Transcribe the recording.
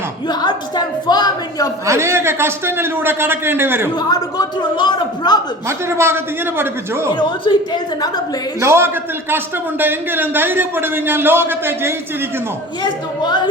You have to stand firm in your faith. അനേക കഷ്ടങ്ങളിലൂടെ കടക്കേണ്ടി വരും. You have to go through a lot of problems. മറ്റൊരു ഭാഗത്ത് ഇങ്ങനെ പഠിപ്പിച്ചു. And also he tells another place. ലോകത്തിൽ കഷ്ടമുണ്ട്, എങ്കിലും ധൈര്യപ്പെടുവിൻ, ഞാൻ ലോകത്തെ ജയിച്ചിരിക്കുന്നു. Yes, the world.